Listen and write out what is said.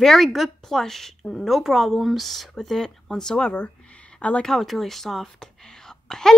Very good plush. No problems with it whatsoever. I like how it's really soft.